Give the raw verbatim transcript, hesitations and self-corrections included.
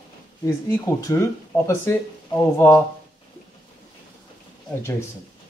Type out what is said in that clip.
is equal to opposite over adjacent.